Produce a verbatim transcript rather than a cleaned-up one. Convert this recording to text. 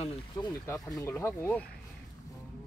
조금 이따 받는 걸로 하고.